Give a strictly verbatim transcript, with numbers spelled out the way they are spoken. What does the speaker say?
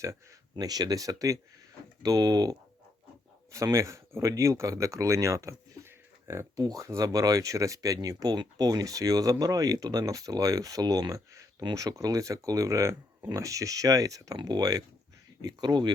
Нижче десяти, то в самих роділках, де кроленята, е, пух забираю через п'ять днів. Пов- Повністю його забираю і туди настилаю соломи. Тому що кролиця, коли вже вона щищається, там буває і крові.